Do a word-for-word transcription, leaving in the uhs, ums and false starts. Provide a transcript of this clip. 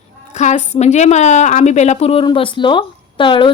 खास म्हणजे म आम्ही बेलापूरवरून बसलो तळो.